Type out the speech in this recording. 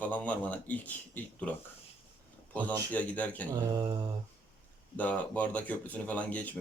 Falan var bana ilk durak. Pozantı'ya giderken yani. Daha Varda Köprüsü'nü falan geçmiyor.